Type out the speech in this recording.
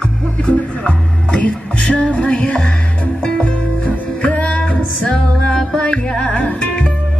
Ты душа моя, косолапая.